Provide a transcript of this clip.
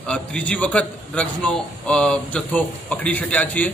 ત્રીજી વખત ડ્રગ્સનો જથ્થો પકડી શક્યા છીએ.